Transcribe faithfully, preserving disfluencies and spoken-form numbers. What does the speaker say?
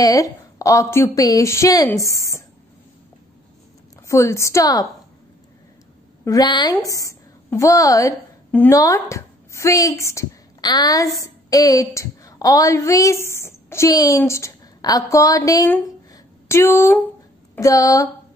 Occupations. Full stop. Ranks were not fixed as it always changed according to the